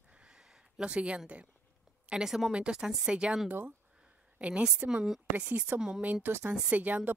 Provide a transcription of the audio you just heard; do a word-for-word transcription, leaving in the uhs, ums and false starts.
Lo siguiente, en ese momento están sellando, en este preciso momento están sellando.